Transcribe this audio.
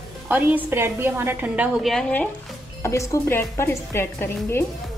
और ये स्प्रेड भी हमारा ठंडा हो गया है। अब इसको ब्रेड पर स्प्रेड करेंगे।